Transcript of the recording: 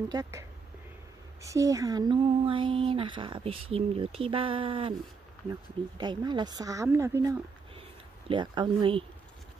จักสี่ห้าหน่วยนะคะ เอาไปชิมอยู่ที่บ้านเนาะ นี่ได้มาละสามแล้วพี่น้อง เลือกเอาหน่วย